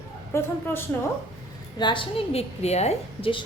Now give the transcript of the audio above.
প্রথম প্রশ্ন, রাসায়নিক বিক্রিয়ায় যে